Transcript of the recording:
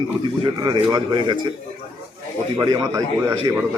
খুঁটি পুজোটা রেওয়াজ হয়ে গেছে, প্রতিবারই আমরা তাই করে আসি, এবারও।